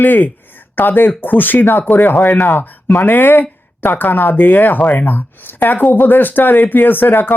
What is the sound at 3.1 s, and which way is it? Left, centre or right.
Speech, left.